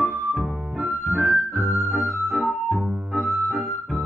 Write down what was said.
(no speech)